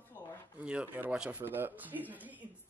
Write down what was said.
Floor. Yep, gotta watch out for that.